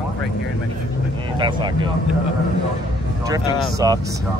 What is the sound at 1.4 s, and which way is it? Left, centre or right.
Speech, centre.